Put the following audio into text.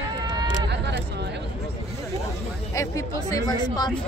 If people save our spots.